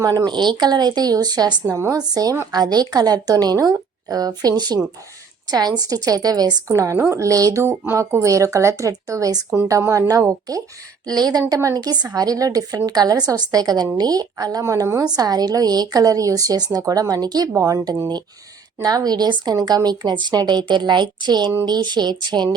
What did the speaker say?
మనం ఏ కలర్ అయితే యూజ్ చేస్తున్నామో సేమ్ అదే కలర్తో నేను finishing chain stitch అయితే వేసుకున్నాను. లేదు మాకు వేరే కలర్ థ్రెడ్తో వేసుకుంటాము అన్నా ఓకే. లేదంటే మనకి శారీలో డిఫరెంట్ కలర్స్ వస్తాయి కదండి, అలా మనము శారీలో ఏ కలర్ యూస్ చేసినా కూడా మనకి బాగుంటుంది. నా వీడియోస్ కనుక మీకు నచ్చినట్టయితే లైక్ చేయండి, షేర్ చేయండి.